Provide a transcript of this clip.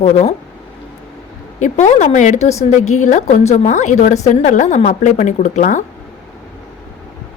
போதும். இப்போது நம்ம எடுத்து வச்சிருந்த கீயில் கொஞ்சமாக இதோட சென்டரில் நம்ம அப்ளை பண்ணி கொடுக்கலாம்.